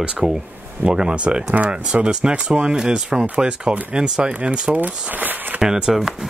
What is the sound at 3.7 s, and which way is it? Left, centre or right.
Speech, right.